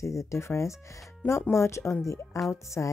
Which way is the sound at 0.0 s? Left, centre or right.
Left.